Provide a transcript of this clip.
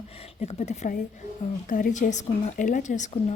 లేకపోతే fry curry చేసుకున్నా, ఎలా చేసుకున్నా.